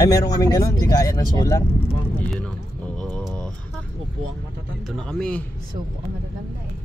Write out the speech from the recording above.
Ay, meron kaming ganun, di kaya ng solar. Yun o. Oo. Upo ang matatanda. Ito na kami. Suko ang matatanda eh.